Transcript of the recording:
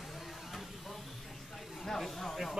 No.